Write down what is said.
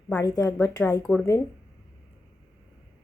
বাড়িতে একবার ট্রাই করবেন।